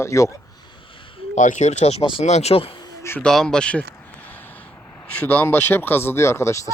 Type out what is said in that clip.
Yok. Arkeoloji çalışmasından çok şu dağın başı hep kazılıyor arkadaşlar.